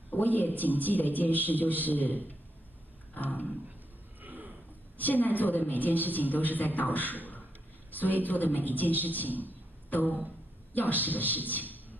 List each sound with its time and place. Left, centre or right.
0.1 s a man's voice: left
3.2 s a man's voice: left
4.2 s a sound: right
4.9 s a woman's voice: left